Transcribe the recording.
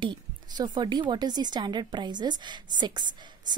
D. So for D, what is the standard price is 6.